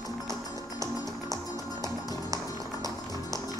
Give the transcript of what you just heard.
(no speech)